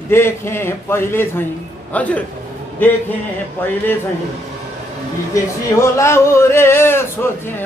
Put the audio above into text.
देखे पहिले झैँ, हजुर देखे पहिले झैँ विदेशी होला हो रे सोचे।